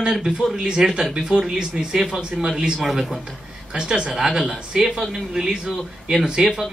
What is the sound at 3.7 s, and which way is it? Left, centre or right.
Speech, centre.